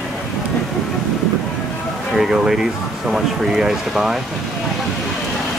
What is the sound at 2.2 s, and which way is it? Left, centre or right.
Speech, centre.